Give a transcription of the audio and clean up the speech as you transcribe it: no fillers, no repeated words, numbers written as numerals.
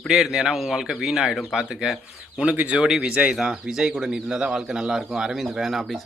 இப்படியே இருந்தேன்னா உன் வாழ்க்கை வீணாயிடும், பார்த்துக்க. உனக்கு ஜோடி விஜய் தான், விஜய் கூட நீ இருந்தால் தான் வாழ்க்கை நல்லாயிருக்கும், அரவிந்த் வேணாம் அப்படின்னு.